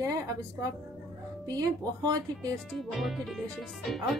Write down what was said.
है। अब इसको आप पिए, बहुत ही टेस्टी, बहुत ही डिलीशियस और।